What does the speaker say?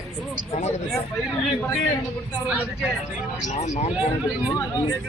ನಾನು.